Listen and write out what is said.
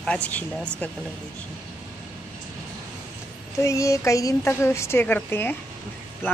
आज खिला है उसका कलर देखिए। तो ये कई दिन तक स्टे करते हैं।